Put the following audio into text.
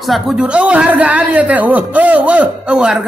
Sakujur eueuh hargaan ieu teh, eueuh eueuh eueuh harga.